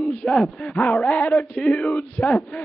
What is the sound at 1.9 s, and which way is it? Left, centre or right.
Speech, left.